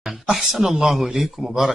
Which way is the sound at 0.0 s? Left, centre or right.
Centre.